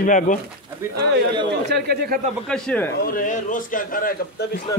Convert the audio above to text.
में आपको? 3-4 kg खाता बकश। और रोज क्या खा रहा है कब तक?